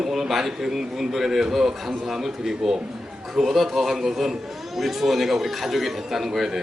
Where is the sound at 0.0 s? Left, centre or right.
Centre.